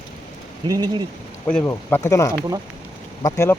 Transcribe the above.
হিন্দি হিন্দি হিন্দি। কই যাবো? ভাত খাইতো না? আনতো না। ভাত খাইলো।